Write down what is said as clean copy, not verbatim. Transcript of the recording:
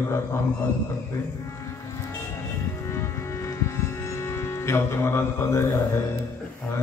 का काम काज करते। या तो महाराज पधारिया है।